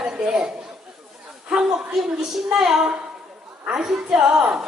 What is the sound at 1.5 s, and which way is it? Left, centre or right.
A woman's voice, centre.